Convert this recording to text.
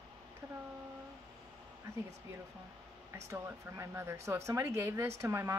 Ta-da! I think it's beautiful. I stole it from my mother. So if somebody gave this to my mom,